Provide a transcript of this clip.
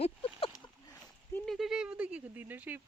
നിന്നൊക്കെ ഷേപ്പ് നോക്കിയോ? നിന്നെ ഷേപ്പ്.